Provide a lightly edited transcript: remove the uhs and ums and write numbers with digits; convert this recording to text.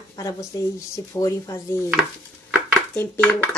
Para vocês, se forem fazer tempero.